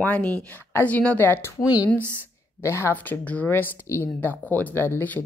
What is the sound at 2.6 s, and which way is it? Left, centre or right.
Speech, left.